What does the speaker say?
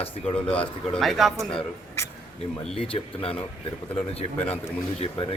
ఆస్తి గొడవలు, ఆస్తి గొడవలు అంటున్నారు. నేను మళ్ళీ చెప్తున్నాను, తిరుపతిలోనే చెప్పాను, అంతకుముందు చెప్పాను.